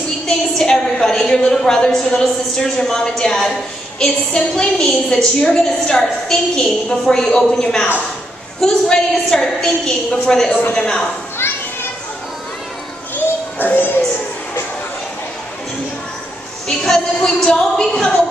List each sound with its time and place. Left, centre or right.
0.6 s a woman's voice: centre
13.1 s children playing: left
16.6 s a woman's voice: centre